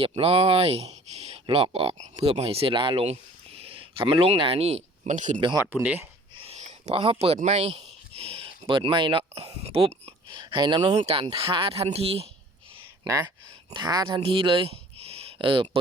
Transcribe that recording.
รียบร้อย ลอกออกเพื่อบ่ให้เชื้อราลง คันมันลงหน้านี่มันขึ้นไปฮอดพุ่นเด้ พอเฮาเปิดใหม่ เปิดใหม่เนาะ ปุ๊บ ให้ดำเนินการทาทันทีนะ ทาทันทีเลย